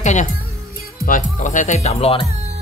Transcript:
Nha. Rồi các bạn thấy trạm loa này.